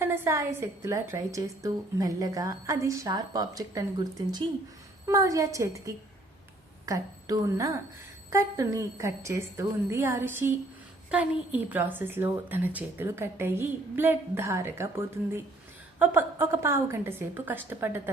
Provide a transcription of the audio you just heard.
తన సాయశక్తులా ట్రై చేస్తూ మెల్లగా అది షార్ప్ ఆబ్జెక్ట్ అని గుర్తించి మౌర్య చేతికి కట్టు ఉన్న కట్టుని కట్ చేస్తూ ఉంది ఆరుషి. కానీ ఈ ప్రాసెస్లో తన చేతులు కట్ అయ్యి బ్లడ్ ధారగా పోతుంది. ఒక పావు గంట సేపు కష్టపడ్డ.